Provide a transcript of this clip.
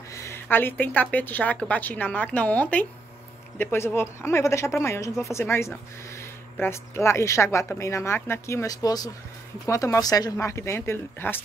Ali tem tapete já que eu bati na máquina ontem. Depois eu vou... Amanhã eu vou deixar pra amanhã, hoje não vou fazer mais não. Pra lá enxaguar também na máquina. Aqui o meu esposo, enquanto o Mal Sérgio arrumar aqui dentro, ele raspa.